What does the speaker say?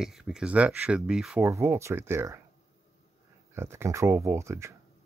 Because that should be 4 volts right there at the control voltage.